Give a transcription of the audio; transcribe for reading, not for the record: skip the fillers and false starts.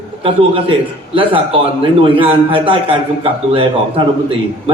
กระทรวงเกษตรและสหกรณ์ในหน่วยงานภายใต้การกำกับดูแลของท่านรัฐมนตรี